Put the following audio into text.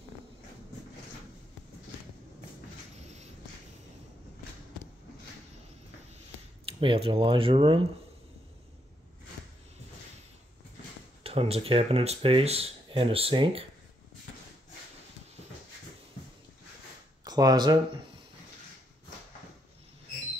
We have the laundry room, tons of cabinet space and a sink, closet.